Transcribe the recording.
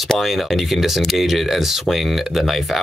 Spine, and you can disengage it and swing the knife out.